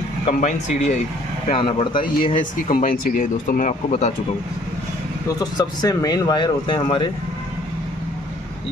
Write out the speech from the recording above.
Combine CDI पे आना पड़ता है। ये है इसकी कंबाइन CDI दोस्तों, मैं आपको बता चुका हूँ। दोस्तों सबसे मेन वायर होते हैं हमारे।